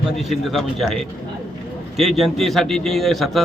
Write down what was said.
शिंदे साहेबांचे आहे, ते जनतेसाठी जे सत्ता.